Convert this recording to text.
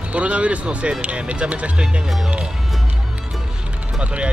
コロナウイルスのせいでね、めちゃめちゃ人いてんだけど、まあ、とりあえ